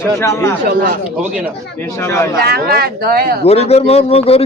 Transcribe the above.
ইনশাআল্লাহ। হবে কিনা? গরিবের মর্ম গরিব।